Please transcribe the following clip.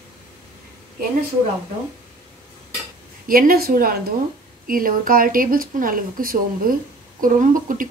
எண்ணெய் சூடாகட்டும். எண்ணெய் சூடானதும் இதில் ஒரு 1/4 டேபிள் ஸ்பூன் அளவுக்கு சோம்பு, ரொம்ப குட்டி.